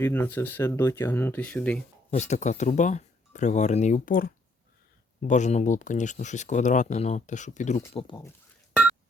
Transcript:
Потрібно це все дотягнути сюди. Ось така труба, приварений упор. Бажано було б, звісно, щось квадратне, на те, що під руку попало.